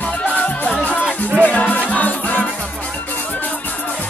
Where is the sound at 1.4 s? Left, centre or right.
Left.